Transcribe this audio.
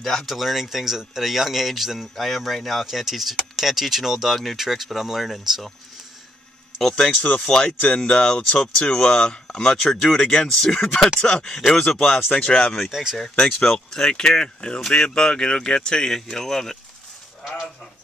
Adapt to learning things at a young age than I am right now. Can't teach an old dog new tricks, but I'm learning. So. Well, thanks for the flight, and let's hope to, I'm not sure, do it again soon, but it was a blast. Thanks for having me. Thanks, Eric. Thanks, Bill. Take care. It'll be a bug. It'll get to you. You'll love it.